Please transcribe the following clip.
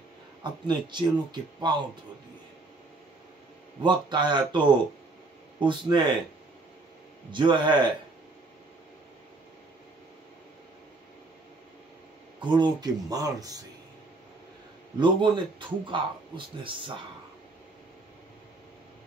अपने चेलों के पांव धो दिए। वक्त आया तो उसने जो है कोड़ों की मार से, लोगों ने थूका, उसने सहा।